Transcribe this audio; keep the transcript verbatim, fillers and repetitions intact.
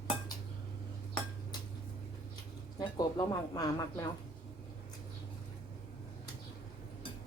แม่กบเราหมักหมาหมักแมว